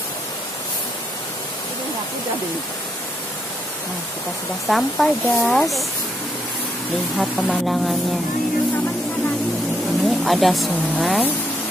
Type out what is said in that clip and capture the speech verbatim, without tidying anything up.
Nah, kita sudah sampai, guys. Lihat pemandangannya. Ini ada sungai.